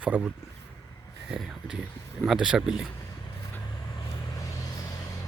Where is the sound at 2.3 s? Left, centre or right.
Centre.